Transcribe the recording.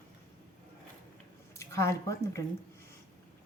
కాలిపోతుంది ఫ్రెండ్.